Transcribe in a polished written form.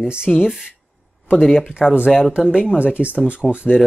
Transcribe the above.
Nesse if, poderia aplicar o zero também, mas aqui estamos considerando